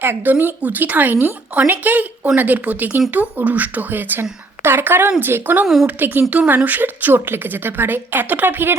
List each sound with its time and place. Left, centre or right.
0.0 s speech: right